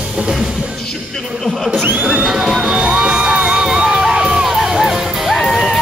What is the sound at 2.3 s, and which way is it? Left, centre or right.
Music, centre.